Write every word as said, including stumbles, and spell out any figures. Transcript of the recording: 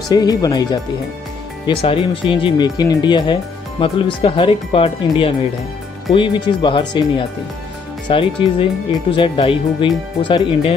से ही बनाई जाती है। ये सारी machine ji make in India है, मतलब इसका हर एक part India made है, कोई भी चीज़ बाहर से नहीं आती। सारी चीज़ें ए to Z die हो गई, वो सारी इंडिया।